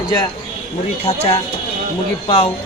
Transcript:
যা মুরগির খাঁচা, মুরগির পাও।